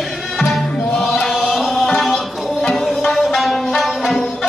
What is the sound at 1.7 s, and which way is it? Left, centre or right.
Music, centre.